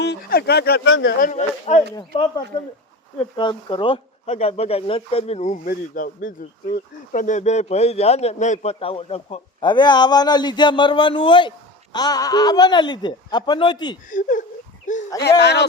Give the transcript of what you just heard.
કાકા તમે બાપા તમે એક કામ કરો, હગાઈ બગાઈ નથી કરવી ને હું મરી જાઉં, બીજું શું? તમે બે ભાઈ રહ્યા ને, નહીં પતાવો ડખો. હવે આવાના લીધે મરવાનું હોય? આવાના લીધે, આ પનોતી. તારો.